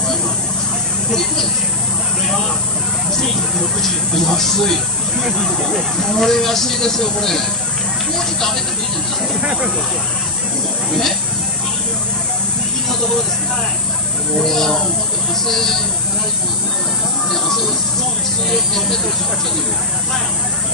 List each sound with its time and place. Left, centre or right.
3.8 s speech: centre
6.0 s speech: centre
9.4 s speech: right
14.4 s speech: centre
17.3 s a sound: centre
18.5 s speech: centre